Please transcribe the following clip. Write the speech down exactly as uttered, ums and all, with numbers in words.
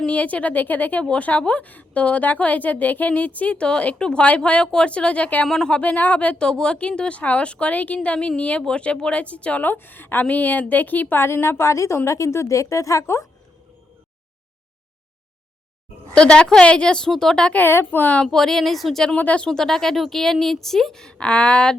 নিয়েছি, এটা দেখে দেখে বসাবো। তো দেখো এই যে দেখে নিচ্ছি। তো একটু ভয় ভয়ও করছিল যে কেমন হবে না হবে, তবুও কিন্তু সাহস করেই কিন্তু আমি নিয়ে বসে পড়েছি। চলো আমি দেখি পারি না পারি, তোমরা কিন্তু দেখতে থাকো। তো দেখো এই যে সুতোটাকে পরিয়ে নিই, সূচের মধ্যে সুতোটাকে ঢুকিয়ে নিচ্ছি। আর।